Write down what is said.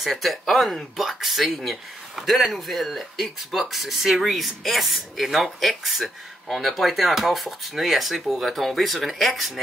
Cet unboxing de la nouvelle Xbox Series S et non X. On n'a pas été encore fortuné assez pour tomber sur une X, mais